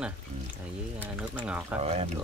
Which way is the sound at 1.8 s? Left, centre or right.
Right.